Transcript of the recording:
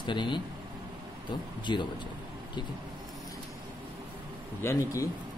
करेंगे तो 0 बचेगा, ठीक है। यानी कि।